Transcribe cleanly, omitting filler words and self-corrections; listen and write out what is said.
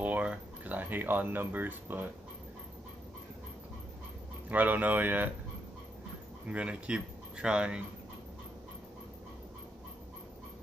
4, because I hate odd numbers, but I don't know yet. I'm gonna keep trying.